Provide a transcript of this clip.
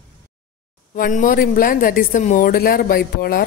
One more implant, that is the modular bipolar.